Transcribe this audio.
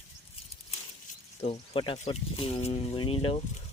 તો ફટાફટથી હું વીણી લઉં.